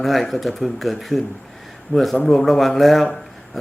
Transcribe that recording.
ให้ก็จะพึงเกิดขึ้น เมื่อสำรวมระวังแล้ว